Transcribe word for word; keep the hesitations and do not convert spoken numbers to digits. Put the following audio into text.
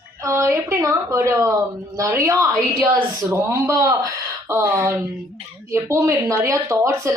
ஆஹ் எப்படின்னா ஒரு நிறையா ஐடியாஸ் ரொம்ப ஆஹ் எப்போவுமே நிறையா தாட்ஸ்.